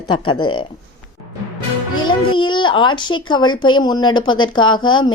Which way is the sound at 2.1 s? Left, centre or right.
Centre.